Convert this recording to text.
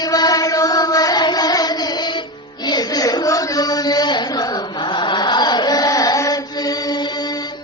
வழுவழகு இது.